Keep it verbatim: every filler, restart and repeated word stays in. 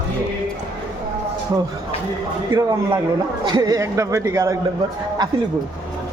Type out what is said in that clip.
ও, কীরকম লাগলো না? এক ডাব্বা ঠিক আর এক ডাব্বা আসলে কই।